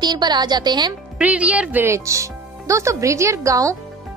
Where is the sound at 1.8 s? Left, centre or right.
Right.